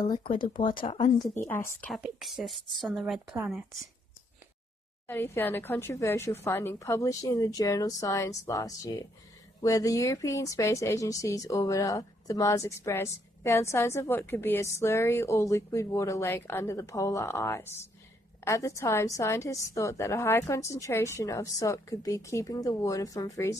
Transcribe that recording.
Liquid water under the ice cap exists on the Red Planet. Study found a controversial finding published in the journal Science last year, where the European Space Agency's orbiter, the Mars Express, found signs of what could be a slurry or liquid water lake under the polar ice. At the time, scientists thought that a high concentration of salt could be keeping the water from freezing.